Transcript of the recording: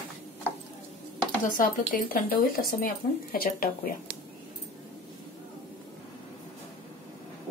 जसं आपलं तेल थंड होईल तसं मी आपण ह्याच्यात टाकूया.